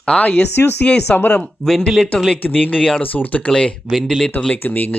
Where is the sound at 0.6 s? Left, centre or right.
Left.